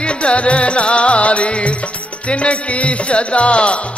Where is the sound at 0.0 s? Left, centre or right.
Left.